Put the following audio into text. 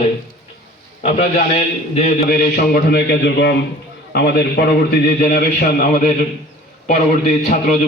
আপনারা জানেন যে আমাদের এই সংগঠনের কার্যক্রম আমাদের পরবর্তী যে জেনারেশন, আমাদের পরবর্তী ছাত্র।